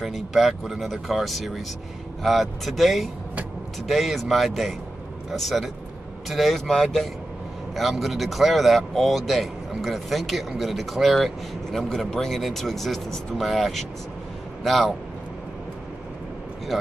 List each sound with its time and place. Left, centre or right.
0.0 s speech: centre